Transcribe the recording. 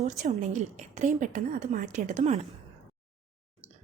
ചോർച്ച ഉണ്ടെങ്കിൽ എത്രയും പെട്ടെന്ന് അത് മാറ്റേണ്ടതുമാണ്.